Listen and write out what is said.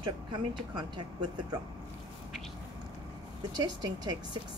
Strip come into contact with the drop. The testing takes 6